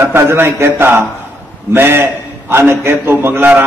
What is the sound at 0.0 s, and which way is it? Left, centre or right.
A man's voice, right.